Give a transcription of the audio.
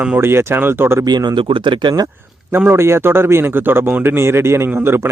நம்மளுடைய சேனல் தொடர்பு எண் வந்து கொடுத்துருக்கேங்க. நம்மளுடைய தொடர்பு எண்ணுக்கு தொடர்பு கொண்டு நேரடியாக நீங்கள் வந்து விற்பனை.